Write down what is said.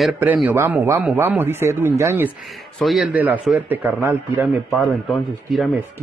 Premio, vamos, vamos, vamos, dice Edwin Yáñez. Soy el de la suerte, carnal, tírame paro entonces, tírame.